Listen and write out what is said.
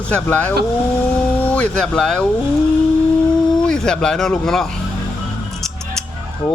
แซ่บหลายโอ้ยแซ่บหลายโอ้ยแซ่บหลายเนาะลุงเนาะ โอ